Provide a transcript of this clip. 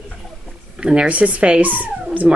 And there's his face.